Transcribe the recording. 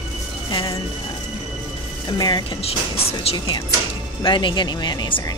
And American cheese, which you can't see. But I didn't get any mayonnaise or anything.